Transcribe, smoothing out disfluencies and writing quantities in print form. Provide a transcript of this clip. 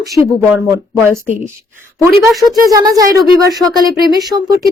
শিবু বর্মন, বয়স 30। পরিবার সূত্রে জানা যায়, রবিবার সকালে প্রেমের সম্পর্কে।